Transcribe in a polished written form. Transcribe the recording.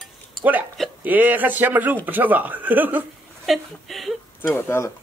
过来，哎，还嫌没肉不吃吧？这我得了。